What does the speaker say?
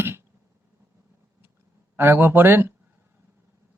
আর একবার পড়েন।